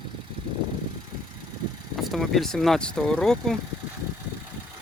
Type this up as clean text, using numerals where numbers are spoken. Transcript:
Автомобіль 17-го року.